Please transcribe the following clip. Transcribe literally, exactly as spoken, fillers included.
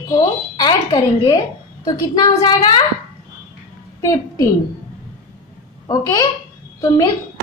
को ऐड करेंगे तो कितना हो जाएगा? फिफ्टीन। ओके, तो मिल्क।